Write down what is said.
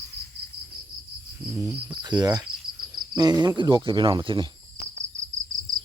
มะเขือ แม่มันคือดกสิพี่น้องมาที่นี่